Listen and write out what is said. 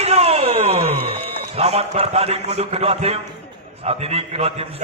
Selamat bertanding untuk kedua tim. Saat ini kedua tim.